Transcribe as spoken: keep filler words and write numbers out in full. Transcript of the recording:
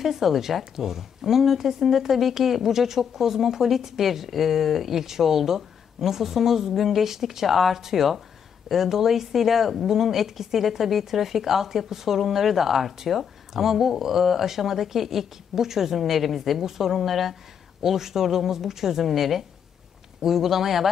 Nefes alacak. Doğru. Bunun ötesinde tabii ki Buca çok kozmopolit bir e, ilçe oldu. Nüfusumuz gün geçtikçe artıyor. E, dolayısıyla bunun etkisiyle tabii trafik altyapı sorunları da artıyor. Ama bu e, aşamadaki ilk bu çözümlerimizi, bu sorunlara oluşturduğumuz bu çözümleri uygulamaya